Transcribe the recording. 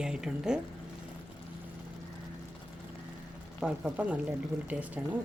ആയിട്ടുണ്ട്. പാൽക്കപ്പ നല്ല അടിപൊളി ടേസ്റ്റാണ്.